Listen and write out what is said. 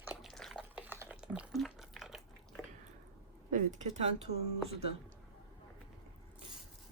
Evet, keten tohumumuzu da.